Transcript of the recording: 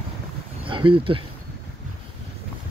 Vidite.